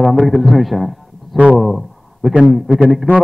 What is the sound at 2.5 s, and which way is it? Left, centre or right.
Speech, centre.